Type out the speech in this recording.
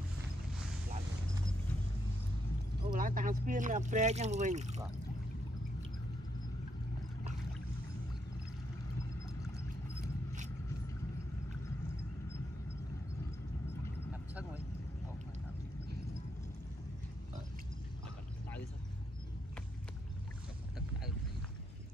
អូ ឡើងតាមស្ពានព្រែកហ្នឹងមកវិញ។ កាត់ឈឹងវិញអូមកកាត់ ទឹកក្តៅសិនទឹកក្តៅ។